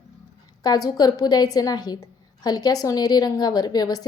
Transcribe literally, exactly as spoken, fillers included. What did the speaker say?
काजू करपू द्यायचे नाहीत, हलक्या सोनेरी रंगावर व्यवस्थित.